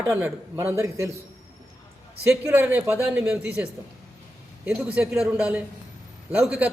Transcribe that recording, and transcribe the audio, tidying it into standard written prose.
అన్నాడు, మనందరికీ తెలుసు. సెక్యులర్ అనే పదాన్ని మేము తీసేస్తాం. ఎందుకు సెక్యులర్ ఉండాలి? లౌకిక.